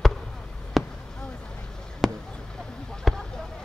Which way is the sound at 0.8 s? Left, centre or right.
Centre.